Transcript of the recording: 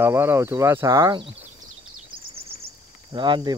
Bắt đầu chúng nó sáng. Nó ăn thì.